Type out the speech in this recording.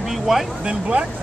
Be white, then black.